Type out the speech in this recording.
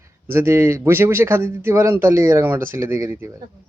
যদি বসে বসে খাতে দিতে পারেন তাহলে এরকম একটা ছেলে দেখে দিতে পারেন।